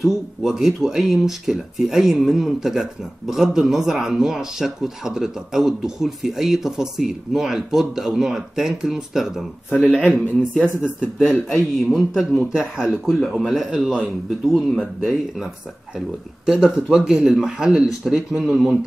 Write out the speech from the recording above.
2 واجهته أي مشكلة في أي من منتجاتنا، بغض النظر عن نوع شكوى حضرتك أو الدخول في أي تفاصيل نوع ال pod أو نوع ال tank المستخدم. فللعلم أن سياسة استبدال أي منتج متاحة لكل عملاء ال line بدون ما تضايق نفسك. حلوة دي. تقدر تتوجه للمحل اللي اشتريت منه المنتج.